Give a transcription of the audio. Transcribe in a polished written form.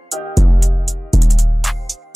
(no speech)